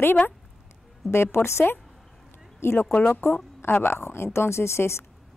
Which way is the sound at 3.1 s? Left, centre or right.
Left.